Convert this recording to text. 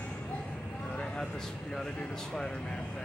Gotta have this. You gotta do the Spider-Man thing.